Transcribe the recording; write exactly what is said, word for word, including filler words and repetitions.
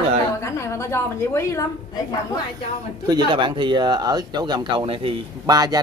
Rồi. Cảnh này mà ta cho mình vậy quý lắm. Để không ai cho mình. Thưa vị các bạn thì ở chỗ gầm cầu này thì ba gia.